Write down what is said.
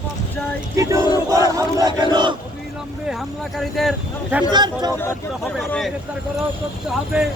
চাই। টিটুর উপর হামলা কেন? অবিলম্বে হামলাকারীদের গ্রেফতার করতে হবে। গ্রেফতার করতে হবে।